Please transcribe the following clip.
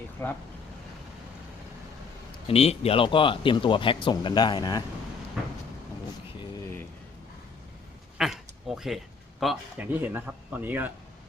ครับ อันนี้เดี๋ยวเราก็เตรียมตัวแพ็คส่งกันได้นะ โอเค อ่ะ โอเค ก็อย่างที่เห็นนะครับ ตอนนี้ก็